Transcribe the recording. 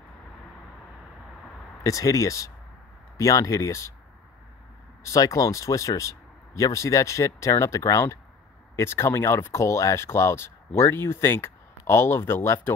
It's hideous. Beyond hideous. Cyclones, twisters. You ever see that shit tearing up the ground? It's coming out of coal ash clouds. Where do you think all of the leftover